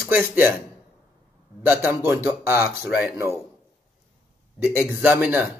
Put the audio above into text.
Question that I'm going to ask right now, the examiner